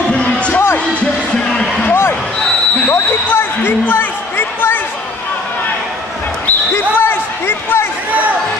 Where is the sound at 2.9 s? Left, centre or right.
Left.